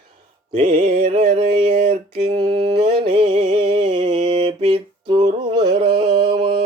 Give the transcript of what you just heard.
பேரறையர்க்கிங்கனே பித்துருவராமாய்.